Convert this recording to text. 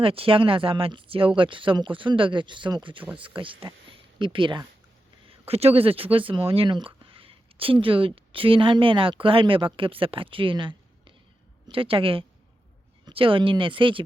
지양나서 아마 여우가 주워먹고 순덕이가 주워먹고 죽었을 것이다. 잎이랑. 그쪽에서 죽었으면 언니는 친주 주인 할매나 그 할매밖에 없어. 밭주인은. 저짝에 저 언니네 새집.